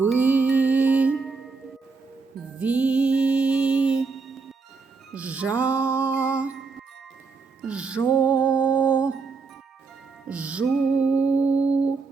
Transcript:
Ви, Ві, Жа, Жо, Жу.